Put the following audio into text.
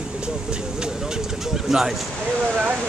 Nice.